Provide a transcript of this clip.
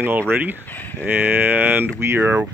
Already, and we are